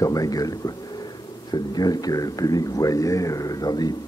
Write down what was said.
Sur ma gueule, quoi. Cette gueule que le public voyait dans des